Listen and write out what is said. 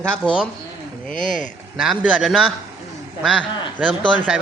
ครับผมนี่น้ำเดือดแล้วเนาะ มาเริ่มต้นใส่